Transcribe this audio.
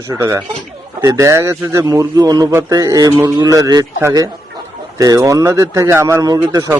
টাকা। তো দেখা গেছে যে মুরগি অনুপাতে এই মুরগিগুলোর রেট থাকে। তো অন্যদের থেকে আমার মুরগিতে সব।